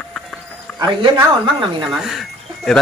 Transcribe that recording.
Ari ieu naon, Mang, namina, Mang?